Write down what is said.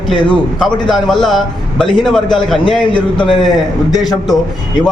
లేదు. కాబట్టి దానివల్ల బలహీన వర్గాలకు అన్యాయం జరుగుతుందనే ఉద్దేశంతో.